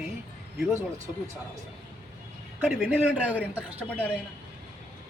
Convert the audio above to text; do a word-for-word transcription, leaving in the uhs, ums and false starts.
ఈరోజు వాళ్ళ చదువు చాలా అవసరం. కానీ వెన్నెల రావు గారు ఎంత కష్టపడ్డారు ఆయన.